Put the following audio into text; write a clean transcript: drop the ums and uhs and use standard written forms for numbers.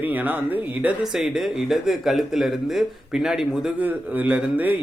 ஏன்னா வந்து இடது சைடு, இடது கழுத்துல இருந்து பின்னாடி முதுகுல இருந்து.